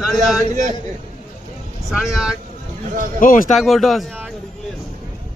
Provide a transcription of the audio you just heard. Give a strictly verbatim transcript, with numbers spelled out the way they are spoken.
साडेआठ, साडेआठ. हो, मुश्ताक बोलतोस.